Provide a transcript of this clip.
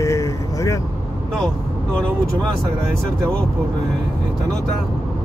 Adrián. No, mucho más. Agradecerte a vos por esta nota.